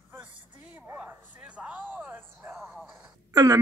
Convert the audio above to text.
The Steamworks is ours now. And